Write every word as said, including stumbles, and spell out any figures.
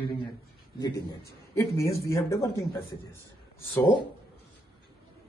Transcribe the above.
Leading edge. Leading edge. It means we have diverging passages. So,